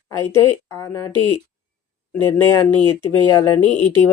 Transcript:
అయితే ఆనాటి నిర్ణయాన్ని ఎత్తివేయాలని ఇటీవల.